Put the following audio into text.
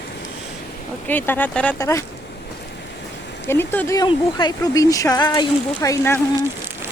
Okay, tara, tara, tara. Ganito do yung buhay probinsya, yung buhay ng